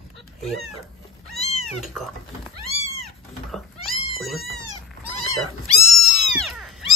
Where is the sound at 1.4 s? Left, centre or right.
Left.